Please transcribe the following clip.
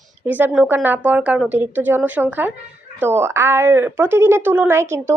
Reserve নৌকা না পাওয়ার কারণ অতিরিক্ত জনসংখ্যা। তো আর প্রতিদিনের তুলনায় কিন্তু।